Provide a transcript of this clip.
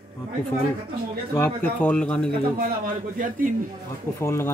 आपको फॉल लगाने के लिए, हमारे को दिया 3। आपको फॉल लगा।